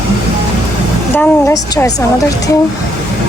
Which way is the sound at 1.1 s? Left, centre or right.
Centre.